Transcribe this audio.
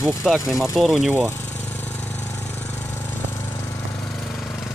Двухтактный мотор у него.